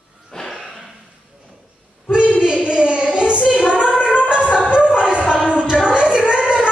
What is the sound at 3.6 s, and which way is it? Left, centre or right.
Child singing, left.